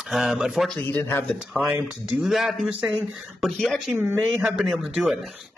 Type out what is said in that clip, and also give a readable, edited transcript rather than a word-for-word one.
Unfortunately, he didn't have the time to do that, he was saying, but he actually may have been able to do it.